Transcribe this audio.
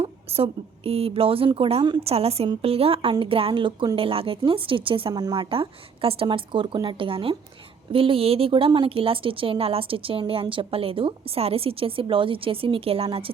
So ఈ బ్లౌజ్ని కూడా చాలా సింపుల్గా and grand look ఉండేలాగైతే stitch చేసామన్నమాట, కస్టమర్స్ కోరుకున్నట్టుగానే. వీళ్ళు ఏది కూడా మనకి ఇలా స్టిచ్ చేయండి, అలా స్టిచ్ చేయండి అని చెప్పలేదు. శారీస్ ఇచ్చేసి, బ్లౌజ్ ఇచ్చేసి, మీకు ఎలా నచ్చితే.